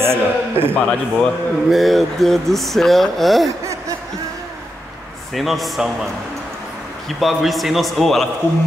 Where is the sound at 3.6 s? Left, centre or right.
Right.